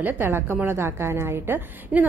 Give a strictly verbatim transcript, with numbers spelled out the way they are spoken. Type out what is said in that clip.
തിളക്കമുള്ളതാക്കാനായിട്ട്. ഇനി.